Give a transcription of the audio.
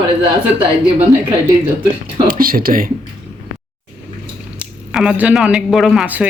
ঘরে যা আছে তাই দিয়ে বানায় খাইলেই যথেষ্ট। সেটাই। আমার জন্য অনেক বড় মাছ হয়ে।